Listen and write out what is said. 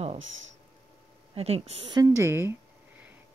I think Cindy.